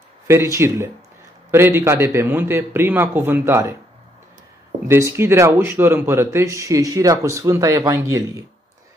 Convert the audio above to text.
Fericirile. Predica de pe munte, prima cuvântare. Deschiderea ușilor împărătești și ieșirea cu Sfânta Evanghelie.